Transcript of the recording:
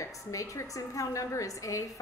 Matrix impound number is A.